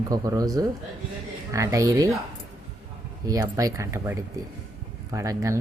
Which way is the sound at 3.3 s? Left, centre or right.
Centre.